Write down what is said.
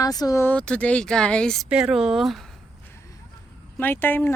Aso today, guys, pero may time na.